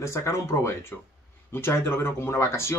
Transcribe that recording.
Le sacaron provecho. Mucha gente lo vieron como una vacación.